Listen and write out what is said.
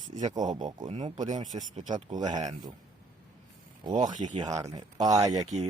З якого боку? Ну, подивимося спочатку легенду. Ох, який гарний. А, який.